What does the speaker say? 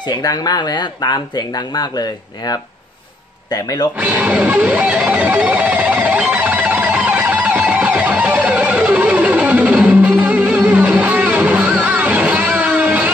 เสียงดังมากเลยนะตามเสียงดังมากเลยนะครับ แต่ไม่รก